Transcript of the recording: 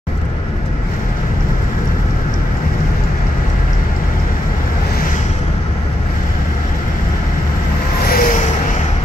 (no speech)